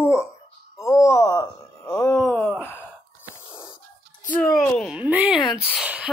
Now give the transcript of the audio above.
Oh, man.